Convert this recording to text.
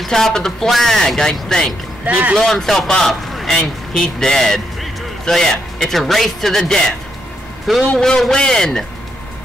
Top of the flag, I think. He blew himself up, and he's dead. So yeah, it's a race to the death. Who will win?